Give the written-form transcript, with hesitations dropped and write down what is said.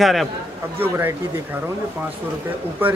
रहे हैं आप? अब जो वैरायटी दिखा रहा हूँ ये 500 रुपये ऊपर।